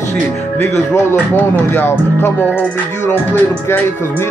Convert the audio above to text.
Shit, niggas roll up on y'all. Come on, homie, you don't play them games, cause we